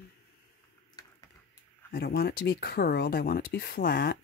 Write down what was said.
I don't want it to be curled. I want it to be flat.